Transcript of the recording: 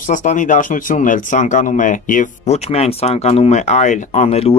Ռուսաստանի Դաշնությունն էլ ցանկանում է եւ ոչ միայն ցանկանում է, այլ անելու։